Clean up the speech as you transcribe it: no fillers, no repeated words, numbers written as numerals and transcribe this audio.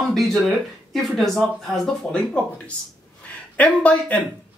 Non-degenerate if it has the following properties. M by N.